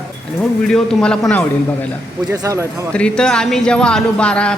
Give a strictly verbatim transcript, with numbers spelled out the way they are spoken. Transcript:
आणि मग व्हिडिओ तुम्हाला पण आवडेल बघायला. पूजा चालू आहे, थांबा. तर इथं आम्ही जेव्हा आलो बारा.